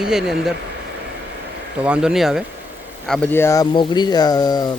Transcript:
જાય ને અંદર તો વાંધો નહીં આવે. આ બધી આ મોગરી.